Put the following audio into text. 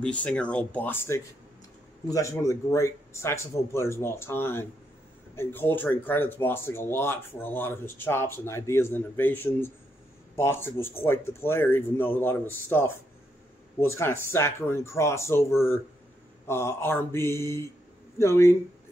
Singer Earl Bostic, who was actually one of the great saxophone players of all time. And Coltrane credits Bostic a lot for a lot of his chops and ideas and innovations. Bostic was quite the player, even though a lot of his stuff was kind of saccharine crossover, R&B, you know what I mean?